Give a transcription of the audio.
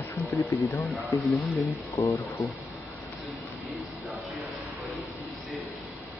Sfântului Spiridon din Corfu. Sunt primiți de aceea și părinții bisericii.